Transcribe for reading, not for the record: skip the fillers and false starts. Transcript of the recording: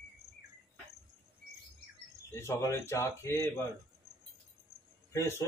এই সকালে চা খেয়ে এবার ফ্রেশ হয়ে।